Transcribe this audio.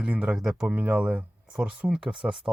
Циліндрах, де поміняли форсунки, все стало.